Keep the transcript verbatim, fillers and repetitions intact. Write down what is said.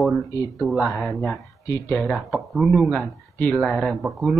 Itu lahannya di daerah pegunungan, di lereng pegunungan.